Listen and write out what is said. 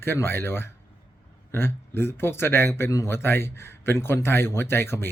เคลื่อนไหวเลยวะ นะหรือพวกแสดงเป็นหัวไทยเป็นคนไทยหัวใจเขมร